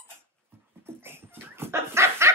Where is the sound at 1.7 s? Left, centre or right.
Centre.